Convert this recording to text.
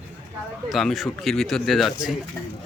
তো আমি শুটকির ভিতর দিয়ে যাচ্ছি।